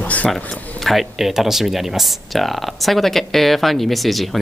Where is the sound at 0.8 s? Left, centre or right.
Centre.